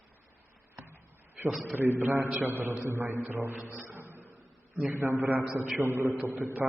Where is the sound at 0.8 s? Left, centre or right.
Right.